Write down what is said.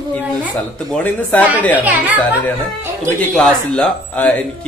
ഇന്ന് സ്ഥലത്ത് പോകണം. ഇന്ന് സാറ്റർഡേ ആണ്. ഇന്ന് സാറ്റർഡേ ആണ്. തുമ്പിക്ക് ക്ലാസ് ഇല്ല. എനിക്ക്.